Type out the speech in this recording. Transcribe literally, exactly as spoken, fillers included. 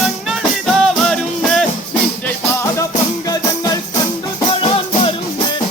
ഞങ്ങളിതാ വരുന്നേ, നിന്റെ പാദ പങ്കജങ്ങൾ കണ്ടു തൊഴാൻ വരുന്നേ.